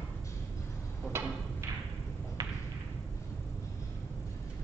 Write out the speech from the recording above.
14.